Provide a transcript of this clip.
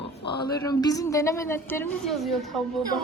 Ağlarım. Bizim deneme netlerimiz yazıyor tabloda.